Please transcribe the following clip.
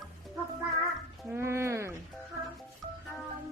Papa.